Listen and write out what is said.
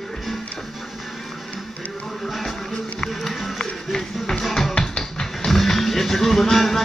It's a groovy night.